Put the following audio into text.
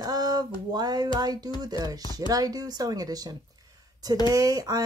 Of Why I Do the Shit I Do Sewing Edition. Today I